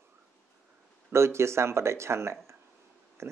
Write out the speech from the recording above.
ដូចជាសម្បដិច្ឆនៈ។